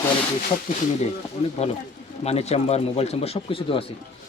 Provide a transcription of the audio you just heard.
Quality সব কিছু মিলে অনেক ভালো। মানি chamber, mobile chamber সব কিছু দেওয়া আছে।